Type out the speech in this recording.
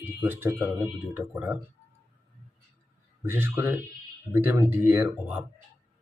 রিকোয়েস্টের কারণে ভিডিওটা করা। বিশেষ করে ভিটামিন ডি এর অভাব।